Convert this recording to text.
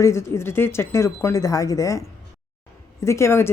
ಇದು ರೀತಿ ಚಟ್ನಿ ರುಬ್ಕೊಂಡಿದ್ದು ಆಗಿದೆ. ಇದಕ್ಕೆ ಇವಾಗ.